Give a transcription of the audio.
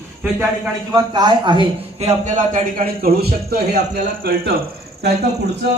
हे त्या ठिकाणी किंवा काय आहे हे आपल्याला त्या ठिकाणी कळू शकतं, हे आपल्याला कळतं. त्याचं पुढचं.